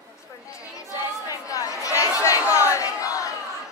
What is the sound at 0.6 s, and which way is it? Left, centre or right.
Chatter, left.